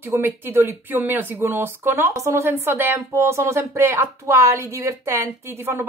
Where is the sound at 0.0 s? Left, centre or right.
Right.